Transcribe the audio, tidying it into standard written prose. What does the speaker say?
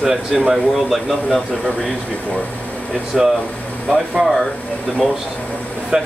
That's in my world like nothing else I've ever used before. It's by far the most effective.